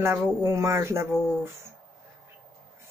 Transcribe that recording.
Level, almost level.